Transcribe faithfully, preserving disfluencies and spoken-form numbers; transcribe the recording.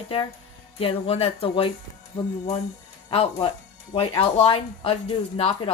There. Yeah, the one that's the white, one, the one out, what white outline. All you have to do is knock it off.